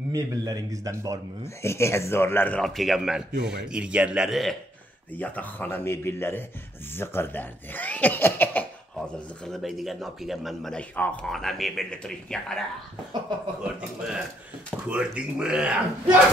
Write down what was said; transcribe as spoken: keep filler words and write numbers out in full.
Mebellaringizdan bormi? Zo'rlardan olib kelganman. Yo'q. Ilgarilari yotoqxona mebellari ziqirdardi. Hozir ziqirdamaydiganini olib kelganman. Mana shohona mebelni turishiga qara. Ko'rdingmi? Ko'rdingmi?